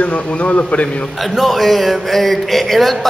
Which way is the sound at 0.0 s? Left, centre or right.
Left.